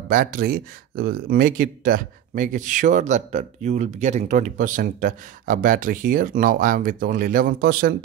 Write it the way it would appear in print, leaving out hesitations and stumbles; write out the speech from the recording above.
Battery, make it sure that you will be getting 20% battery here. Now I am with only 11%.